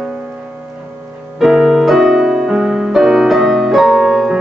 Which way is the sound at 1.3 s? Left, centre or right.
Centre.